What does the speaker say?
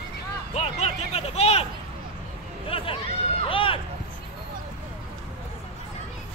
Bor, bor, tepada, bor. Kelasan. Bor.